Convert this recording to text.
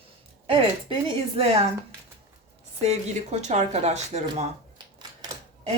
Evet, beni izleyen sevgili koç arkadaşlarıma.